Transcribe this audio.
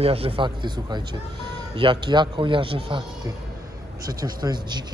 Kojarzę fakty, słuchajcie. Jak ja kojarzę fakty. Przecież to jest dziki.